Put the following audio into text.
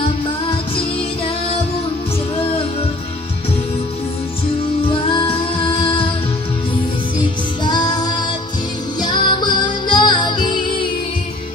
Mati namun tujuan disiksa hatinya menangis.